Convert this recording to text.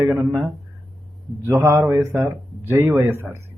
Jagananna, Johar YSR, Jai YSRC.